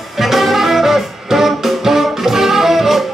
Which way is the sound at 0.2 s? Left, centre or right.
Centre.